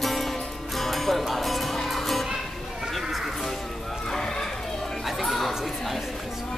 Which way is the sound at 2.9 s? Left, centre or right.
Centre.